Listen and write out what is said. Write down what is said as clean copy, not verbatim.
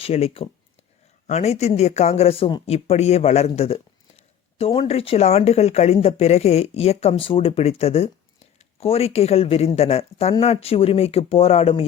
காட்சியளிக்கும். அனைத்திந்திய காங்கிரசும் இப்படியே வளர்ந்தது. தோன்றிச் சில ஆண்டுகள் கழிந்த பிறகே இயக்கம் சூடு பிடித்தது. கோரிக்கைகள் விரிந்தன. தன்னாட்சி உரிமைக்கு போராடும்.